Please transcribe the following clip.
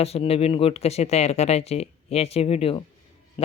नवीन गोट कसे तयार करायचे याचे व्हिडिओ.